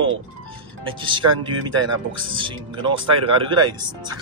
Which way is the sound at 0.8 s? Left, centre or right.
Centre.